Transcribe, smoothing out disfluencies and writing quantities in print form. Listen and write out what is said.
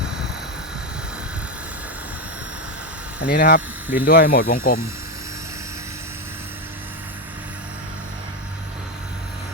อันนี้นะครับบินด้วยโหมดวงกลม